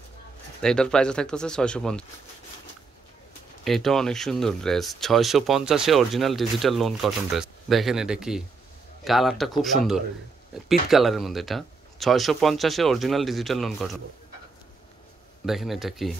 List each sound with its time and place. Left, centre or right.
0.6 s speech: centre
3.6 s speech: centre
15.4 s speech: centre